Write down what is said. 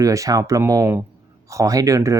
รือชาวประมง ขอให้เดินเรือ